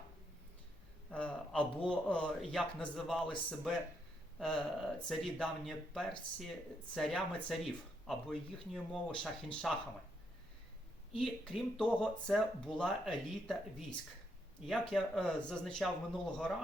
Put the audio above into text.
Або, як називали себе царі давньої Персії, царями царів, або їхньою мовою шахіншахами. І крім того, це була еліта військ. Як я зазначав минулого разу,